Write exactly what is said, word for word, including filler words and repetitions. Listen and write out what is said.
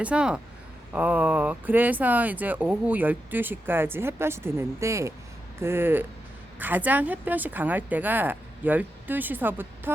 그래서 어 그래서 이제 오후 열두 시까지 햇볕이 드는데 그 가장 햇볕이 강할 때가 열두 시서부터.